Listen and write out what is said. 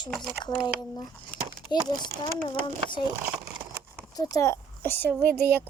Заклеєно. І достану вам цей. Тут ось видно, як.